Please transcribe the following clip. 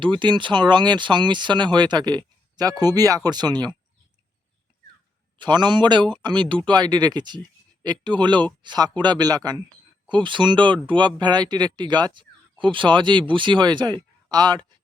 2-3 রঙের সংমিশ্রণে হয়ে থাকে, যা খুবই আকর্ষণীয়। 6 নম্বরেও আমি দুটো আইডি রেখেছি। একটু হলো সাকুরা বেলাকান, খুব সুন্দর ডুয়ার্ফ ভ্যারাইটির একটি গাছ, খুব সহজেই বুশি হয়ে যায় আর।